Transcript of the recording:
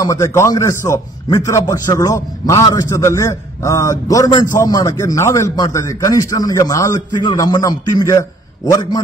ಮತ್ತೆ ಕಾಂಗ್ರೆಸ್ ಮಿತ್ರ ಪಕ್ಷಗಳು ಮಹಾರಾಷ್ಟ್ರದಲ್ಲಿ ಗೌರ್ಮೆಂಟ್ ಫಾರ್ಮ್ ಮಾಡಕ್ಕೆ ನಾವ್ ಹೆಲ್ಪ್ ಮಾಡ್ತಾ ಇದೀವಿ. ಕನಿಷ್ಠ ನನಗೆ 4 ತಿಂಗಳು ನಮ್ಮ ಟೀಮ್ಗೆ ವರ್ಕ್.